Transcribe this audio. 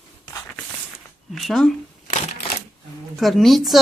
Așa. Cărniță.